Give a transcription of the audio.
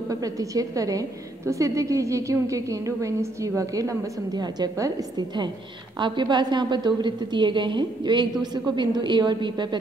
पर प्रतिच्छेद करें तो सिद्ध कीजिए कि उनके केंद्र उभयनिष्ठ जीवा के लंब समद्विभाजक पर स्थित हैं। आपके पास यहाँ पर दो वृत्त दिए गए हैं जो एक दूसरे को बिंदु ए और बी पर।